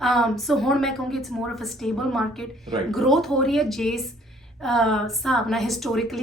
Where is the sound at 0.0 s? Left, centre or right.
Centre.